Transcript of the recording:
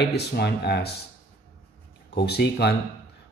This one as cosecant.